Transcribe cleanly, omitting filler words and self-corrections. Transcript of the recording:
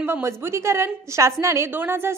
व मजबूतीकरण शासनाने 2000.